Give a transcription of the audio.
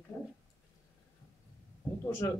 Ну, тоже.